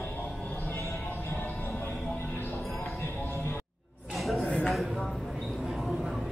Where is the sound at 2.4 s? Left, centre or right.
Left.